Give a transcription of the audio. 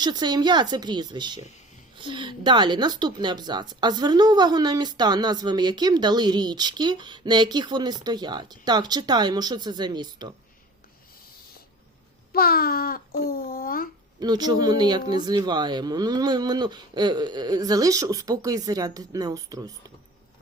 Що це ім'я, а це прізвище. Далі, наступний абзац. А зверну увагу на міста, назвами яким дали річки, на яких вони стоять. Так, читаємо, що це за місто. Па, О. Ну, чого ми ніяк не зливаємо? Ну, ми, ну, залиш у спокої зарядне устройство.